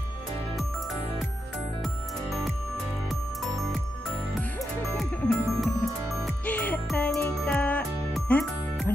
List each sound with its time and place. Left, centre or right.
4.9 s music: centre